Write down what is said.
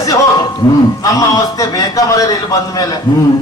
ಹೋದ್ರು. ನಮ್ಮ ಅವಸ್ಥೆ ಬೇಕಾ ಮರೆಯರಿ ಇಲ್ಲಿ ಬಂದ ಮೇಲೆ.